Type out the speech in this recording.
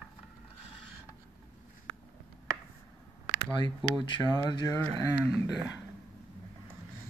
LiPo charger and.